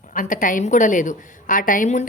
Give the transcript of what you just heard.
అంత టైం కూడా లేదు. ఆ టైం ఉంటే.